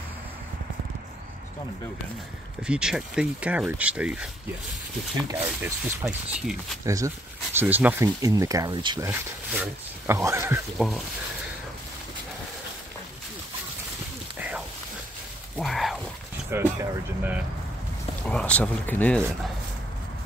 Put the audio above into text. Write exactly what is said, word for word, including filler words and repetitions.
Stunning building, isn't it? Have you checked the garage, Steve? Yeah, there's two garages. This place is huge. Is it? So there's nothing in the garage left? There is. Oh, what? Ow. Wow. First garage in there. Right, let's have a look in here then.